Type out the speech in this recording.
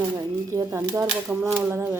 இங்கே தஞ்சாவூர் பக்கம்லாம் அவ்வளோதான்.